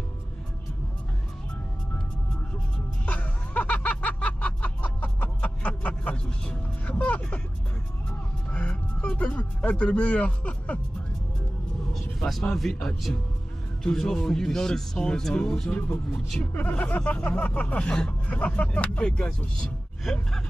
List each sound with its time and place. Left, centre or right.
3.1 s music: left
8.5 s speech: left
11.9 s speech: centre
18.2 s speech: left; by 20.4 s centre